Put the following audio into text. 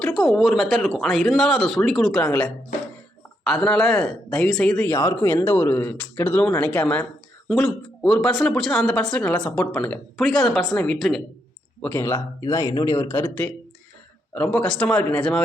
ஒவ்வொருத்தருக்கும் ஒவ்வொரு மெத்தட் இருக்கும். ஆனால் இருந்தாலும் அதை சொல்லி கொடுக்குறாங்களே, அதனால் தயவுசெய்து யாருக்கும் எந்த ஒரு கெடுதலும் நினைக்காம உங்களுக்கு ஒரு பர்சனை பிடிச்சதா அந்த பர்சனுக்கு நல்லா சப்போர்ட் பண்ணுங்கள், பிடிக்காத பர்சனை விட்டுருங்க. ஓகேங்களா? இதுதான் என்னுடைய ஒரு கருத்து. ரொம்ப கஷ்டமாக இருக்குது நிஜமாவே.